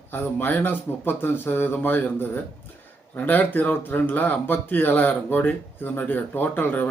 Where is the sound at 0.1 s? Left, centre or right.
Left.